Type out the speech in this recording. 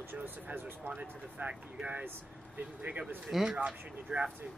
Joseph has responded to the fact that you guys didn't pick up his fifth-year option. You drafted